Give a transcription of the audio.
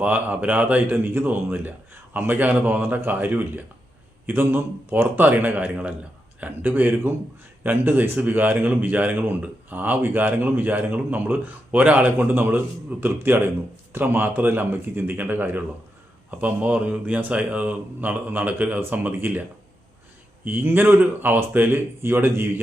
അപരാധമായിട്ട് എനിക്ക് തോന്നുന്നില്ല. അമ്മയ്ക്ക് അങ്ങനെ തോന്നേണ്ട കാര്യമില്ല. ഇതൊന്നും പുറത്തറിയണ കാര്യങ്ങളല്ല. രണ്ട് പേർക്കും രണ്ട് സൈസ് വികാരങ്ങളും വിചാരങ്ങളും ഉണ്ട്. ആ വികാരങ്ങളും വിചാരങ്ങളും നമ്മൾ ഒരാളെ കൊണ്ട് നമ്മൾ തൃപ്തി അടയുന്നു. ഇത്ര മാത്രമല്ല അമ്മയ്ക്ക് ചിന്തിക്കേണ്ട കാര്യമുള്ളൂ. അപ്പോൾ അമ്മ പറഞ്ഞു, ഇത് ഞാൻ സമ്മതിക്കില്ല. ഇങ്ങനൊരു അവസ്ഥയിൽ ഇവിടെ ജീവിക്കാൻ.